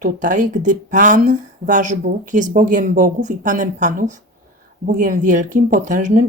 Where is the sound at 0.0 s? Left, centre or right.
Right.